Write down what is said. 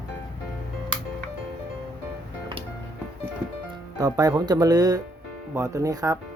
ต่อไปผมจะมารื้อบอร์ดตัวนี้ครับ